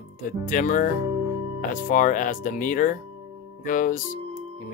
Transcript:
The dimmer, as far as the meter goes.